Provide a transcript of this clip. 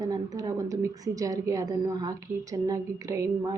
ನಂತರ ಒಂದು ಮಿಕ್ಸಿ ಜಾರಿಗೆ ಅದನ್ನು ಹಾಕಿ ಚೆನ್ನಾಗಿ ಗ್ರೈಂಡ್ ಮಾಡಿ.